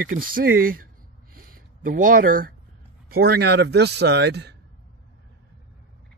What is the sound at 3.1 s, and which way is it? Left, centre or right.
A man's voice, right.